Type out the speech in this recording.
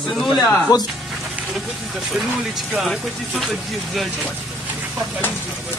Сынуля! Сынулечка!